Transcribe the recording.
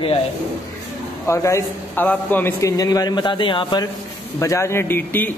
गया है। और गाइस अब आपको हम इसके इंजन के बारे में बता दें, यहाँ पर बजाज ने DT